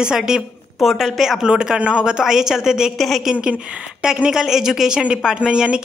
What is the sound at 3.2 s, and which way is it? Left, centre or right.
Speech, centre.